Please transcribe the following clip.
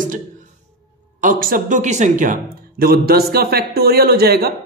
शब्दों की संख्या देखो 10 का फैक्टोरियल हो जाएगा।